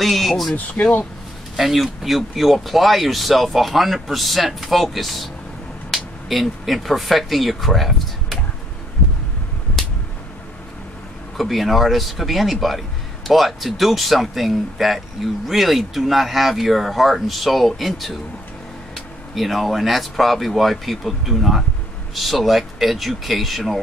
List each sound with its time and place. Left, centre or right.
0.0 s speech: centre
0.8 s speech: left
1.6 s speech: centre
11.3 s speech: centre